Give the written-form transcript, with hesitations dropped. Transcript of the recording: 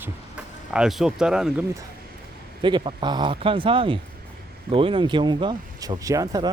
알 수 없다라는 겁니다. 되게 빡빡한 상황에 놓이는 경우가 적지 않다라는.